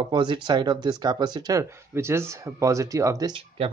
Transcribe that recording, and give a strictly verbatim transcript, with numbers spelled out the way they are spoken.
Opposite side of this capacitor, which is positive of this capacitor.